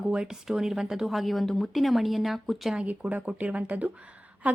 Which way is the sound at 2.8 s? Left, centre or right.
Right.